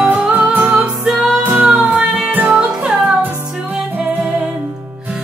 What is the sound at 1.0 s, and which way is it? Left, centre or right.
Music, centre.